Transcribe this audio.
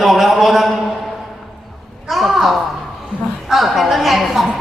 บอกแล้วครับโรสครับ ก็ เป็นตัวแทนของ